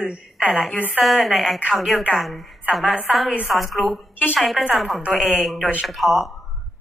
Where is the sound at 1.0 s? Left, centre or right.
Centre.